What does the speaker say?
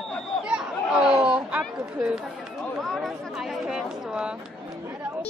Oh, abgepfiffen. Tor.